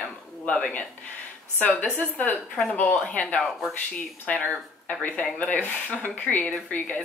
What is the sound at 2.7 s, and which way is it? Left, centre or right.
Speech, left.